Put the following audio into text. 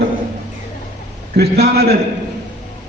కృష్ణానది అది.